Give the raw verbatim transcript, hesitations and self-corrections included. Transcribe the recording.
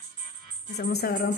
Estamos agarrando.